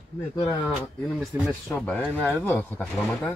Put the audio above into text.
Ναι, τώρα είμαι στη μέση σόμπα. Εδώ έχω τα χρώματα.